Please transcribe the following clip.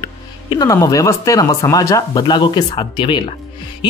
ಇನ್ನು ನಮ್ಮ ವ್ಯವಸ್ಥೆ, ನಮ್ಮ ಸಮಾಜ ಬದಲಾಗೋಕೆ ಸಾಧ್ಯವೇ ಇಲ್ಲ.